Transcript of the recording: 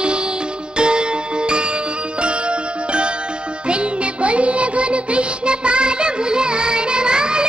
వెన్న కొల్లగొను కృష్ణ పాదముల ఆనవాలు.